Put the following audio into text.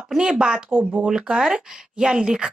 अपनी बात को बोलकर या लिख।